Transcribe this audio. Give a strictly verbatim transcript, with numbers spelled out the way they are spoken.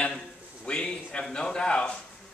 And we have no doubt.